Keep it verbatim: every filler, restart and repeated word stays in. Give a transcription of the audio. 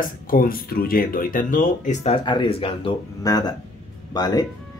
Construyendo. Ahorita no estás arriesgando nada, ¿vale?